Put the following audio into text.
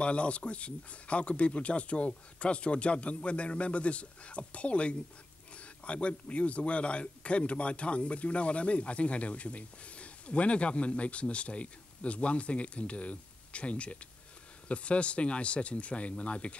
My last question, how can people trust your judgment when they remember this appalling, I won't use the word I came to my tongue, but you know what I mean. I think I know what you mean. When a government makes a mistake, there's one thing it can do: change it. The first thing I set in train when I became